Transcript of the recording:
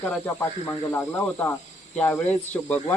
शंकराच्या पाठीमागं लागला होता. त्यावेळेस भगवान.